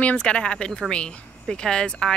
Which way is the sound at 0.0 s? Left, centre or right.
Left.